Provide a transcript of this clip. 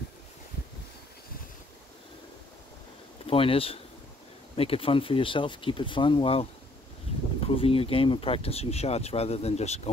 The point is, make it fun for yourself, keep it fun while improving your game and practicing shots rather than just going.